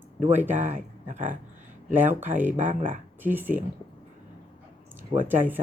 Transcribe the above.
ด้วยได้นะคะ แล้วใครบ้างล่ะที่เสี่ยง หัวใจ